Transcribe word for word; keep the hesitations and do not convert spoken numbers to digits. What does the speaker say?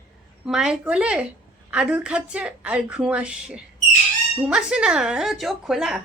মায়ের কোলে আদর খাচ্ছে আর ঘুম আসছে। ঘুম আসছে না, চোখ খোলা।